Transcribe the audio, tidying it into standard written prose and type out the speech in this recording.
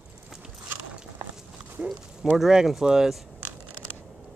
More dragonflies.